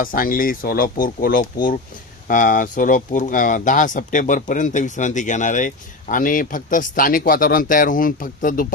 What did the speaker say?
सांगली, सोलापूर, कोल्हापूर, सोलापूर 10 सप्टेंबरपर्यंत विश्रांती घेणार आहे आणि फक्त स्थानिक वातावरण तयार होऊन फक्त दुपार.